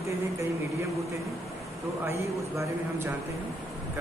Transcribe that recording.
हैं, कई मीडियम होते हैं। तो आइए उस बारे में हम जानते हैं।